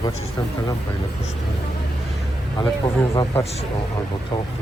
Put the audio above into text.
Zobaczyć tam ta lampa ile kosztuje. Ale powiem wam, patrzcie, o, albo to.